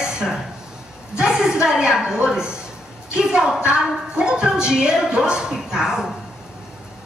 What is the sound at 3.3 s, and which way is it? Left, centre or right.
A woman's voice, centre.